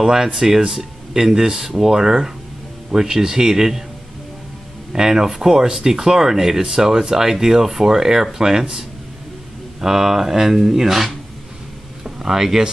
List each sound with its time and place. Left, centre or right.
0.0 s speech: centre
4.9 s speech: right
9.8 s speech: centre
12.0 s a sound: centre